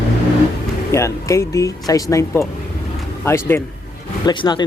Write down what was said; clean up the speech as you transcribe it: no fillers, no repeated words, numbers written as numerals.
Yan, KD size 9 po. Ayos din. Flex natin.